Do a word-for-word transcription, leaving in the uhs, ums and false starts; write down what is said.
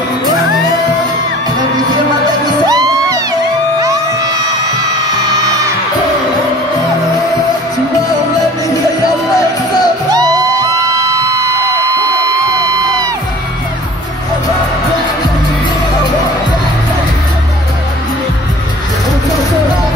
Let me hear my ladies say. Tomorrow, let me hear your face.